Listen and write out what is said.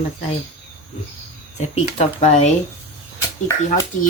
มาใส่ ใส่พริกต่อไป พริกตี้เฮาจี่